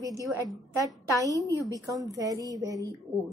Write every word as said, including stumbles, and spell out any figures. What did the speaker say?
With you at that time you become very, very old.